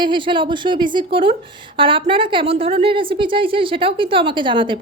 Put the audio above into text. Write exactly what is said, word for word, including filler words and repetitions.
হেসেল অবশ্যই ভিজিট করুন। আর আপনারা কেমন ধরনের রেসিপি চাইছেন সেটাও কিন্তু আমাকে জানাতে।